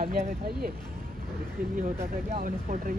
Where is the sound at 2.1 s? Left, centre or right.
Right.